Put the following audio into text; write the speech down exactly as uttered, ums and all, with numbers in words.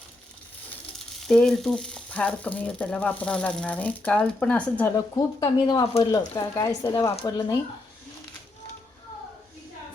तेल तूप फार कमी त्याला वापरावं लागणार आहे. काल पण असंच झालं, खूप कमी वापरलं, का काहीच त्याला वापरलं नाही.